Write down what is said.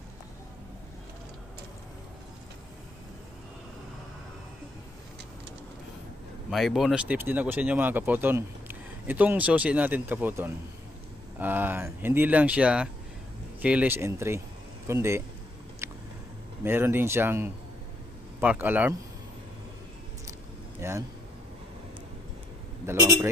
May bonus tips din ako sa inyo mga kapoton. Itong susi natin kapoton, hindi lang siya keyless entry, kundi meron din siyang park alarm. Yan. Dalawang